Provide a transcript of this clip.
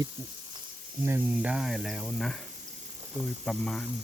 หนึ่งได้แล้วนะ โดยประมาณ